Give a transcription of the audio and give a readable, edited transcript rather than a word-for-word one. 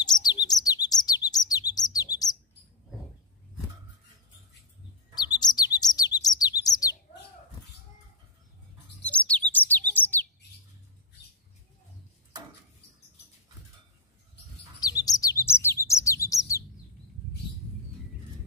(no speech)